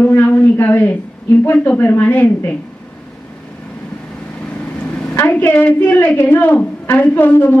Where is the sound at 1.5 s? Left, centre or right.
Left.